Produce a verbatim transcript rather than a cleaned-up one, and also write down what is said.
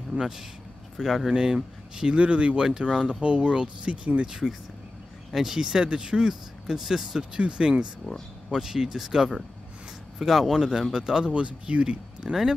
I'm not sh- forgot her name. She literally went around the whole world seeking the truth. And she said the truth consists of two things, or what she discovered. I forgot one of them, but the other was beauty. And I never